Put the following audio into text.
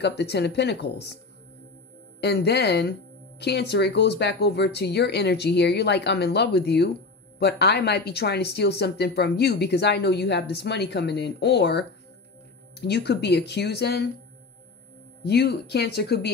Up the Ten of Pentacles. And then, Cancer, it goes back over to your energy here. You're like, I'm in love with you, but I might be trying to steal something from you because I know you have this money coming in. Or you could be accusing. You, Cancer, could be